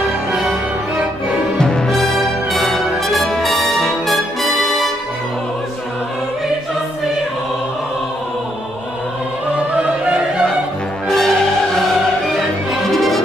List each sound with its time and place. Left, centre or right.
0.3 s music: centre
1.6 s music: centre
2.5 s brass instrument: centre
9.8 s opera: right
11.1 s music: centre
12.9 s music: centre